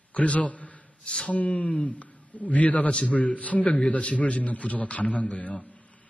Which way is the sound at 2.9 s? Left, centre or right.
Left.